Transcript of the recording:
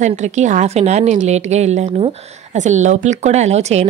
సెంటర్కి half an hour నేను లేట్గా వెళ్ళాను. అసలు లోపలికి కూడా అలౌ చేయను.